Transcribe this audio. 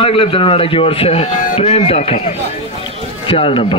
Club Dhanwada की ओर से प्रेम धाकड़ 4 number.